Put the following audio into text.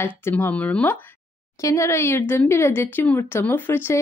Hamurumu. Kenara ayırdığım bir adet yumurtamı fırçaya